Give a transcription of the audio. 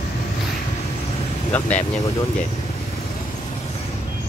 Rất đẹp nha cô chú anh chị.